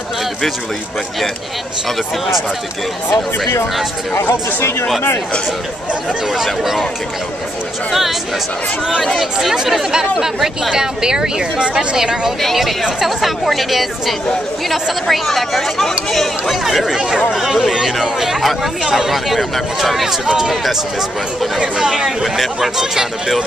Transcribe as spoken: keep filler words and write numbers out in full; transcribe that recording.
Individually, but yet other people start to get, you know, recognized for their work as well. But because of the doors that we're all kicking open for each other, that's, that's how it should work. And that's what it's about. It's about breaking down barriers, especially in our own community. So tell us how important it is to, you know, celebrate diversity. Very important. I mean, you know, I, ironically, I'm not gonna try to be too much of a pessimist, but, you know, when, when networks are trying to build